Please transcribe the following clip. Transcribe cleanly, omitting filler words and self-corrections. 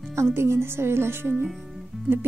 Ang tingin na sa relasyon niyo na.